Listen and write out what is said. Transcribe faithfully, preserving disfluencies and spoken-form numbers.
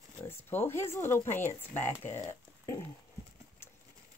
Let's pull his little pants back up.